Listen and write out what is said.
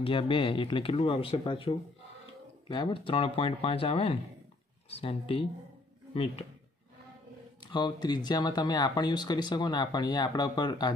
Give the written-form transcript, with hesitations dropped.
2 એટલે કેટલું આવશે પાછું? બરાબર, 3.5 આવે ને સેન્ટીમીટર. હવે ત્રિજ્યામાં તમે આ પણ યુઝ કરી શકો ને આ પણ, એ આપણા ઉપર.